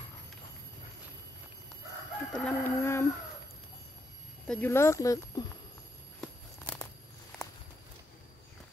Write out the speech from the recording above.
แต่ลำงามๆ แต่อยู่เลิกๆ